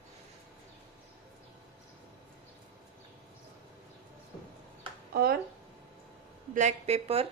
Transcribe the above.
और black pepper.